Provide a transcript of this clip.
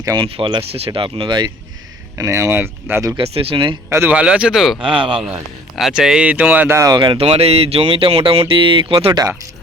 কেমন ফল আসছে সেটা আপনারাই মানে আমার দাদুর কাছ থেকে শুনে। দাদু ভালো আছে তো? হ্যাঁ, ভালো আছে। আচ্ছা, এই তোমার দাঁড়াও ওখানে, তোমার এই জমিটা মোটামুটি কতটা?